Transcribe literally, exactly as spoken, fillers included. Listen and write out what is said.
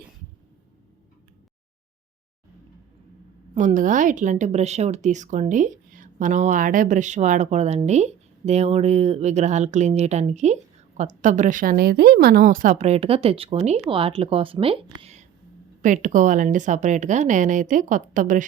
ముందుగా ఇట్లాంటి బ్రష్ ఒకటి తీసుకోండి. మనం వాడే బ్రష్ వాడకూడదండి. దేవుడి విగ్రహాలు క్లీన్ చేయడానికి కొత్త బ్రష్ అనేది మనం సపరేట్గా తెచ్చుకొని వాటి కోసమే పెట్టుకోవాలండి సపరేట్గా. నేనైతే కొత్త బ్రష్.